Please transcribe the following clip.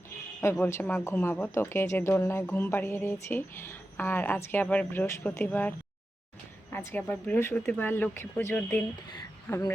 ওই বলছে মা ঘুমাবো, তো ওকে যে দোলনায় ঘুম পাড়িয়ে দিয়েছি। আর আজকে আবার বৃহস্পতিবার, লক্ষ্মী পুজোর দিন। আমরা।